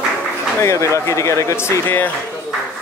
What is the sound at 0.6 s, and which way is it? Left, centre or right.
A man's voice, left.